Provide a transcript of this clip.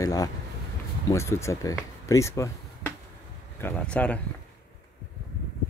La măsuță pe prispă, ca la țară.